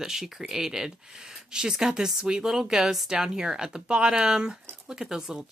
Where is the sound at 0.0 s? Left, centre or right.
Centre.